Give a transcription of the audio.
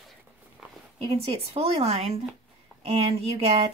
You can see it's fully lined, and you get